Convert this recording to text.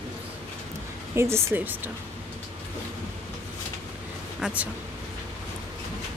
এই যে স্লিভসটা। আচ্ছা।